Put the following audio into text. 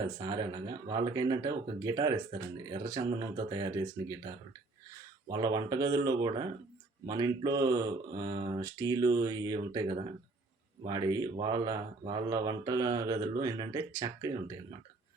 సారె అలాగా. వాళ్ళకేంటంటే ఒక గిటార్ ఇస్తారండి. ఎర్రచందనంతో తయారు చేసిన గిటార్ ఒకటి. వాళ్ళ వంటగదుల్లో కూడా మన ఇంట్లో స్టీలు ఇవి ఉంటాయి కదా! వాడేవి. వాళ్ళ వాళ్ళ వంట గదుల్లో ఏంటంటే చెక్కవి ఉంటాయన్నమాట.